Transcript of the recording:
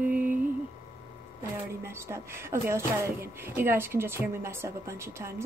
I already messed up. Okay, let's try that again. You guys can just hear me mess up a bunch of times.